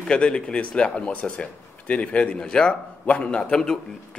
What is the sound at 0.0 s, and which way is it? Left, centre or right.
Speech, centre.